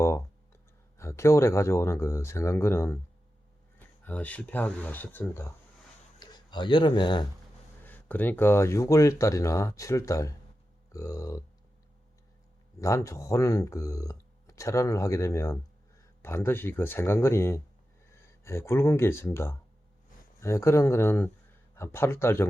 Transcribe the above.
겨울에 가져오는 그 생강근은 실패하기가 쉽습니다. 여름에 그러니까 6월달이나 7월달 난 좋은 그 채란을 하게 되면 반드시 그 생강근이 굵은 게 있습니다. 그런 거는 한 8월달 정도.